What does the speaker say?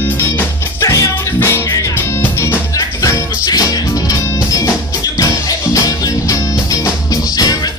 Stay on the scene, yeah, like a sex machine. You got the feeling. Share.